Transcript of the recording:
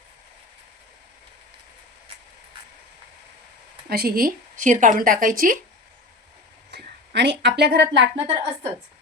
अशी ही शीर काढून टाकायची. आणि आपल्या घरात लाटणं तर असतंच.